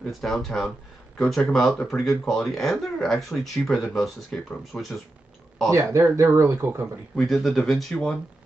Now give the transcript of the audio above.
It's downtown. Go check them out. They're pretty good quality, and they're actually cheaper than most escape rooms, which is awesome. Yeah, they're a really cool company. We did the Da Vinci one.